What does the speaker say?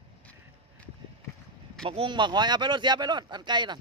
บักฮุ่งบักหอย เอาไปโลดเสีย ไปโลด อันไก่นั่น